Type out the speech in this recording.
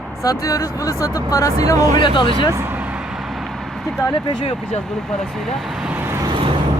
Satıyoruz, bunu satıp parasıyla mobilet alacağız. İki tane Peugeot yapacağız bunun parasıyla.